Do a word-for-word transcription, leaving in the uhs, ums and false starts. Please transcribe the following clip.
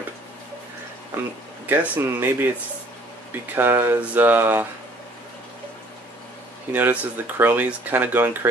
I'm guessing maybe it's because uh, he notices the chromies kind of going crazy.